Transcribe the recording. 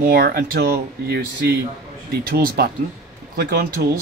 More until you see the Tools button. Click on Tools.